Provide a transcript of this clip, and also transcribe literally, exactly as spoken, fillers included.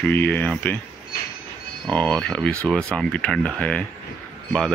हुई है यहाँ पे और अभी सुबह शाम की ठंड है, बादल।